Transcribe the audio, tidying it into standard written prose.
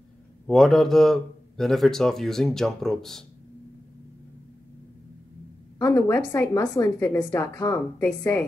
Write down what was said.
What are the benefits of using jump ropes? On the website muscleandfitness.com, they say,